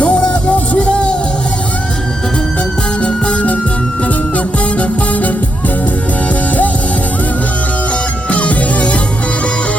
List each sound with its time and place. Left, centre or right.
0.0 s music: left
3.0 s music: left
8.3 s music: left